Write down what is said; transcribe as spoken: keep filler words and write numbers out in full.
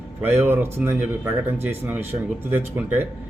Flyover వస్తుందని చెప్పి ప్రకటన చేసిన విషయం గుర్తు తెచ్చుకుంటే.